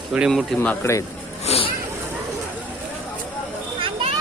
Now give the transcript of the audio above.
एवढी मोठी माकडं आहेत.